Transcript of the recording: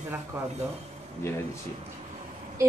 Sei d'accordo? Direi di sì.